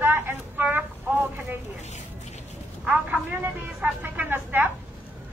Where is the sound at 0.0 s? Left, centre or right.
Right.